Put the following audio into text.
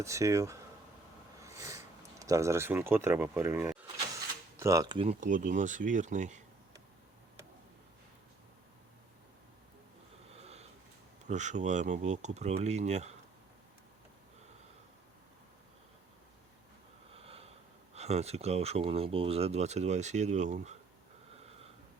Так, зараз VIN-код треба порівняти. Так, VIN-код у нас вірний. Прошиваємо блок управління. Цікаво, що у них був за 22 SE двигун.